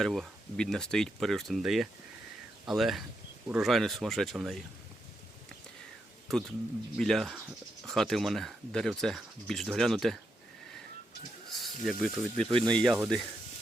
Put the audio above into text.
Дерево бідне стоїть, приросту не дає, але урожайність сумасшедша в неї. Тут біля хати у мене деревце більш доглянуте, якби відповідно і ягоди.